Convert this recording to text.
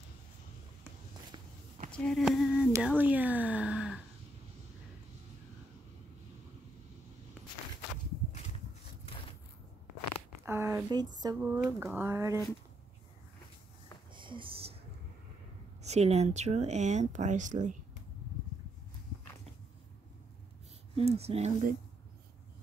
Charan, dahlia. Our vegetable garden. This is cilantro and parsley. Smell good.